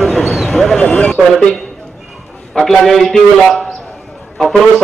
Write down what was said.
Municipality అట్లాగే ఇటీవల అపూర్వ.